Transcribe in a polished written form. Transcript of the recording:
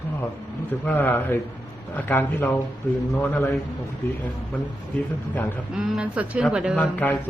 ก็รู้สึกว่าไออาการที่เราตื่นนอนอะไรปกติมันดีขึ้นทุกอย่างครับ มันสดชื่นกว่าเดิม ร่างกาย